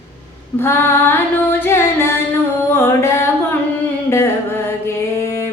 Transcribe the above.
ಭಾನುಜನನು ಒಡಗೊಂಡವಗೆ.